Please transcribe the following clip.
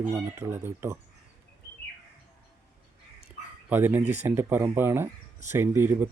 വന്നിട്ടുള്ളത് കേട്ടോ. 15 cent പറമ്പാണ്. Cent.